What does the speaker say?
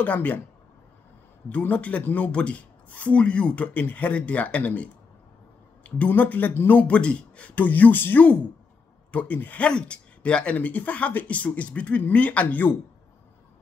Gambian, do not let nobody fool you to inherit their enemy. Do not let nobody to use you to inherit their enemy. If I have an issue, it's between me and you.